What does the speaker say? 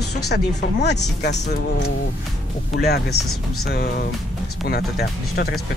Sursa de informații ca să o culeagă să spună atâtea. Deci tot respectul.